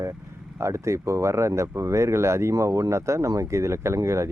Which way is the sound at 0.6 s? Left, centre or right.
Right.